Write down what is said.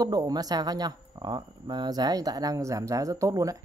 Cấp độ massage khác nhau. Đó, mà giá hiện tại đang giảm giá rất tốt luôn đấy.